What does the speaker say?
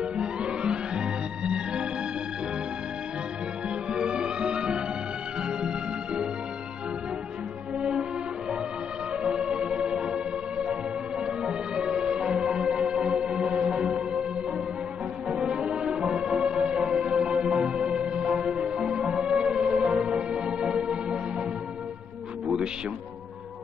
В будущем.